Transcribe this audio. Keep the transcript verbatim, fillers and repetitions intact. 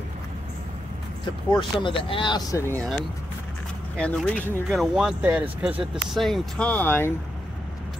To pour some of the acid in. And the reason you're gonna want that is 'cause at the same time,